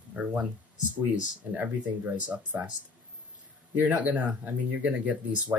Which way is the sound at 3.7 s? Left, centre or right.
Right.